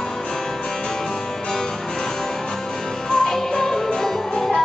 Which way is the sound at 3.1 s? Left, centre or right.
Centre.